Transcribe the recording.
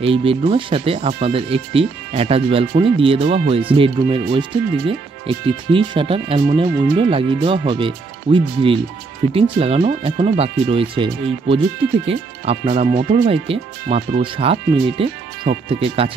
এই বেডরুমের সাথে আপনাদের একটি অ্যাটাচ ব্যালকনি দিয়ে দেওয়া হয়েছে। বেডরুমের ওয়েস্টের দিকে একটি 3 shutter aluminium window লাগিয়ে দেওয়া হবে with grill. Fittings লাগানো এখনও বাকি রয়েছে। এই প্রজেক্টটি থেকে আপনারা মোটর বাইকে মাত্র 7 মিনিটে সব থেকে কাছে।